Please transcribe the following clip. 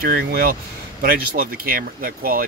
Steering wheel, but I just love the camera, the quality.